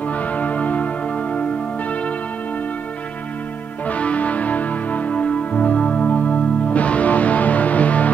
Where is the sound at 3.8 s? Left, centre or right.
Left.